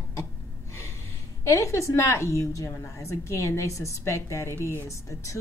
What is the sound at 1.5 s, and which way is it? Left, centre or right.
Speech, left.